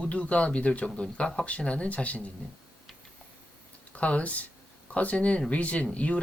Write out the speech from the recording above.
모두가 믿을 정도니까 확신하는, 자신 있는. Cause, cause는 reason, 이유.